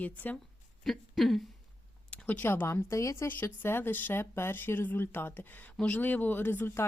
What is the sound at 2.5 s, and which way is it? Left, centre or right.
Speech, left.